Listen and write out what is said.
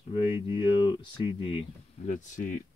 Radio CD. Let's see.